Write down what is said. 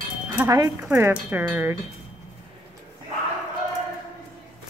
Hi, Clifford.